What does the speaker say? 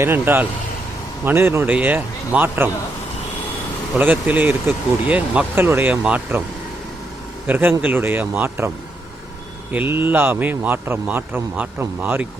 ஏனென்றால் மனிதனுடைய மாற்றம், உலகத்திலே இருக்கக்கூடிய மக்களுடைய மாற்றம், கிரகங்களுடைய மாற்றம், எல்லாமே மாற்றம் மாற்றம் மாற்றம்.